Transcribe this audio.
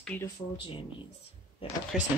Beautiful jammies that are Christmas.